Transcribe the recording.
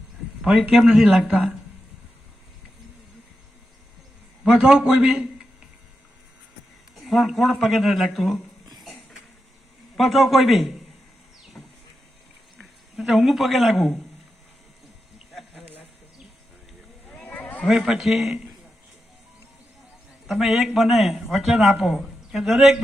પગે કેમ નથી લાગતા? બતાવો કોઈ બી. કોણ કોણ પગે નથી લાગતું? બતાવો કોઈ બી, તો હું પગે લાગુ. હવે પછી તમે એક મને વચન આપો કે દરેક.